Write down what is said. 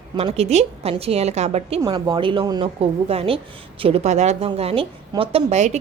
మనకిది పనిచేయాలి కాబట్టి మన బాడీలో ఉన్న కొవ్వు కానీ చెడు పదార్థం కానీ మొత్తం బయటికి.